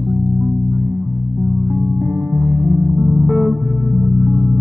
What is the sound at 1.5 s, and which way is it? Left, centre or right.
Music, right.